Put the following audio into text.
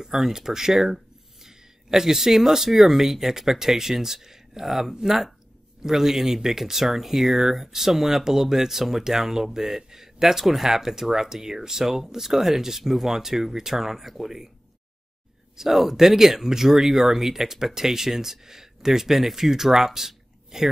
Earnings per share. As you see, most of you are meet expectations. Not really any big concern here. Some went up a little bit, some went down a little bit. That's going to happen throughout the year. So let's go ahead and just move on to return on equity. So then again, majority of our meet expectations. There's been a few drops here.